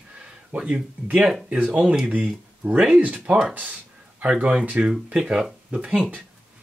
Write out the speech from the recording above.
What you get is only the raised parts are going to pick up the paint.